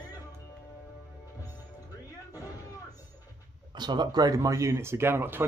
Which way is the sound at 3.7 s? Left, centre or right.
Right.